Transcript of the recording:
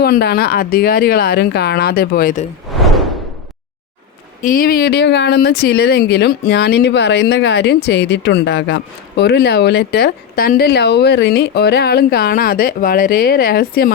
കൊണ്ടാണ് അധികാരികളാരും കാണാതെ പോയത്? ഈ വീഡിയോ കാണുന്ന ചിലരെങ്കിലും ഞാനിനി പറയുന്ന കാര്യം ചെയ്തിട്ടുണ്ടാകാം. ഒരു ലവ് ലെറ്റർ തന്റെ ലവറിന് ഒരാളും കാണാതെ വളരെ രഹസ്യമായി.